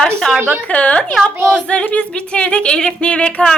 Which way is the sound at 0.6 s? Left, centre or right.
Left.